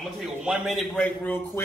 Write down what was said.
I'm gonna take a 1 minute break real quick.